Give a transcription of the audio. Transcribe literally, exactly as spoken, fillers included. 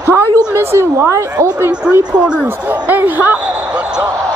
How are you missing wide open three-pointers? And how?